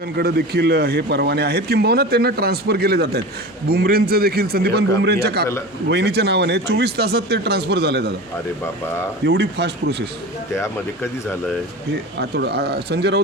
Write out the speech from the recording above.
कडे देखील हे परवाने आहेत, किंबहुना त्यांना ट्रान्सफर केले जात आहेत. भुमरेंचं देखील, संदीपान भुमरेंच्या वहिनीच्या नावाने 24 तासात ते ट्रान्सफर झाले दादा. अरे बाबा, एवढी फास्ट प्रोसेस. त्यामध्ये कधी झालंय? हे आठवडा संजय राऊत.